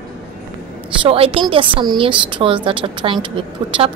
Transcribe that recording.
So I think there's some new stores that are trying to be put up.